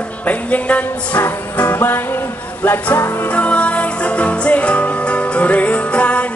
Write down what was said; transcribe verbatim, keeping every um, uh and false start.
เป็นอย่างนั้นใช่ไหม แปลกใจตัวเองสักจริงๆเรื่องแค่